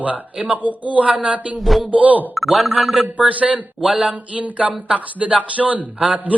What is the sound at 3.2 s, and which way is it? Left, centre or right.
Speech, right.